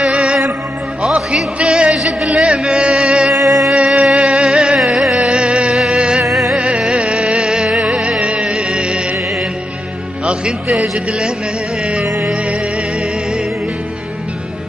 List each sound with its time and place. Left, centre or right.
0.1 s music: centre
2.0 s a sound: centre
2.7 s music: centre
5.9 s music: centre
10.2 s a man's voice: centre